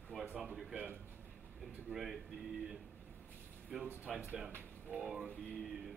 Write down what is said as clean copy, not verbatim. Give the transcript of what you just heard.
For example, you can integrate the build timestamp or the